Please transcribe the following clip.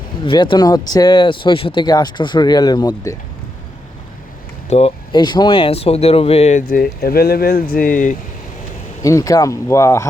বেতন হচ্ছে 600 থেকে 800 রিয়ালের মধ্যে। তো এই সময়ে সৌদি আরবে যে অ্যাভেলেবেল যে ইনকাম বা।